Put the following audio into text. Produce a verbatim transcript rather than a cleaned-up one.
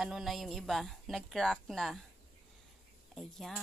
Ano na yung iba, nag-crack na. Ayan.